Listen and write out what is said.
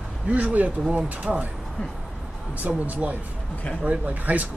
Usually at the wrong time in someone's life. Okay. Right? Like high school.